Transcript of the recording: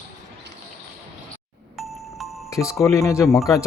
ખિસકોલીને જો મકાઈ.